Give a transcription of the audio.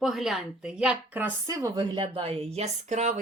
Погляньте, як красиво виглядає яскравий.